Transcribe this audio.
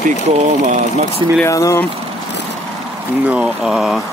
Pikom a s Maximiliánom. No a